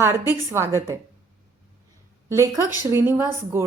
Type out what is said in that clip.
हार्दिक स्वागत आहे. लेखक श्रीनिवास.